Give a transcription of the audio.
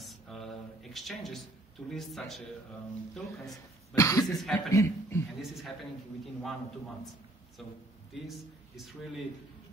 Exchanges to list such tokens, but this is happening, and this is happening within 1 or 2 months. So this is really